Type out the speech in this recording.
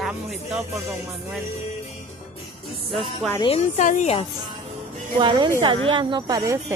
Y todo por don Manuel. Los 40 días. 40 días no parece.